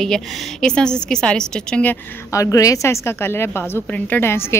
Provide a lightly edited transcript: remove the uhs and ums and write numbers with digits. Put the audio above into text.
है। इस तरह से इसकी सारी स्टिचिंग है और ग्रे सा इसका कलर है, बाजू प्रिंटेड है इसके।